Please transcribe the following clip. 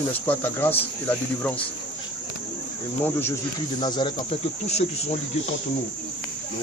N'est-ce pas, ta grâce et la délivrance. Au nom de Jésus-Christ de Nazareth, en fait que tous ceux qui se sont ligués contre nous, nous.